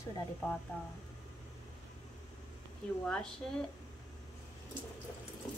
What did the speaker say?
Sudah dipotong. If you wash it.